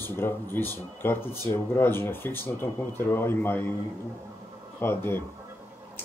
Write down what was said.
Dvije su kartice ugrađene fiksno u tom kompjuteru, a ima i HD.